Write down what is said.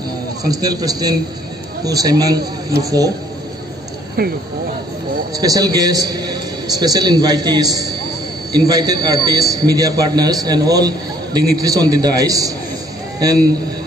Functional President Pu Saimang Lufo, special guests, special invitees, invited artists, media partners, and all dignitaries on the dais. And